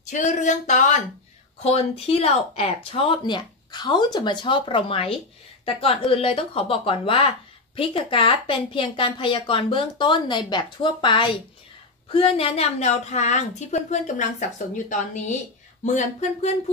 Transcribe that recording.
ชื่อเรื่องตอน คนที่เราแอบชอบเนี่ยเขาจะมาชอบเราไหม แต่ก่อนอื่นเลยต้องขอบอกก่อนว่า Pick a Card เป็นเพียงการพยากรณ์เบื้องต้นในแบบทั่วไป เพื่อแนะนำแนวทางที่เพื่อนๆกำลังสับสนอยู่ตอนนี้ เหมือนเพื่อนๆ